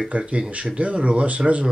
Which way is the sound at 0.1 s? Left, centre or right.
Right.